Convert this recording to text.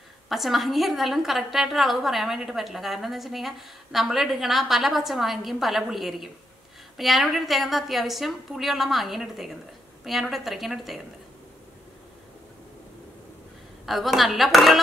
പച്ചമാങ്ങ ആയിരുന്നാലും കറക്റ്റായിട്ടൊരു അളവ് പറയാൻ വേണ്ടിയിട്ട് പറ്റില്ല. കാരണം എന്താ വെച്ചിട്ടുണ്ടെങ്കിൽ നമ്മളെടുക്കണ പല പച്ചമാങ്ങയും പല പുളിയായിരിക്കും. അപ്പം ഞാനിവിടെ എടുത്തേക്കുന്നത് അത്യാവശ്യം പുളിയുള്ള മാങ്ങയാണ് എടുത്തേക്കുന്നത്. അപ്പം ഞാനിവിടെ എത്രയ്ക്കാണ് എടുത്തേക്കുന്നത്. അതുപോലെ നല്ല പുളിയുള്ള